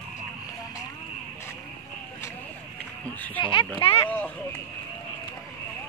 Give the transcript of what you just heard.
Si Sonda.